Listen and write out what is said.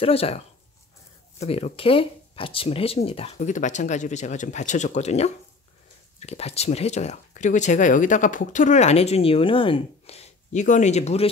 뜯어져요. 그러면 이렇게 받침을 해줍니다. 여기도 마찬가지로 제가 좀 받쳐줬거든요. 이렇게 받침을 해줘요. 그리고 제가 여기다가 복토를 안 해준 이유는 이거는 이제 물을